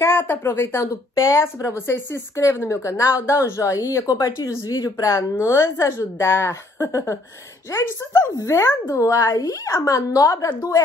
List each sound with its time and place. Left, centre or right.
0.0 s a woman's voice: left